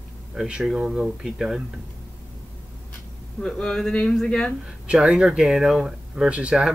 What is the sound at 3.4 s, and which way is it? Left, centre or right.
Speech, centre.